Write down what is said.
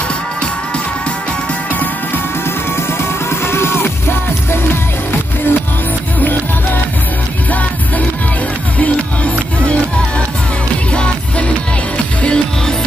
Because the night belongs to lovers. Because the night belongs to us. Because the night belongs.